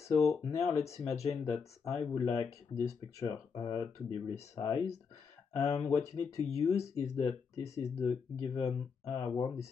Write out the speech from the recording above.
So now let's imagine that I would like this picture to be resized. What you need to use is that this is the given one. This